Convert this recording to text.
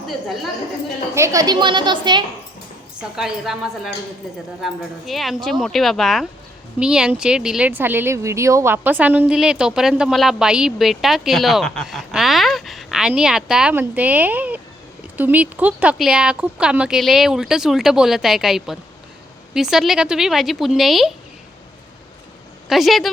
हे कधी म्हणत असते? सकाळी रामाचा लाडू घेतले त्याला, राम लाडू. हे आमचे मोठे बाबा, मी यांचे डिलीट झालेले व्हिडिओ वापस आणून दिले, तोपर्यंत मला बाई बेटा केलं. हा, आणि आता म्हणते तुम्ही खूप थकल्या, खूप कामं केले, उलटंच उलटं बोलत आहे काही पण. विसरले का तुम्ही माझी पुण्याई? कसे आहे तुम्ही?